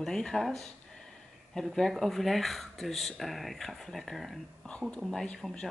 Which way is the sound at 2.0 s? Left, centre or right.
Centre.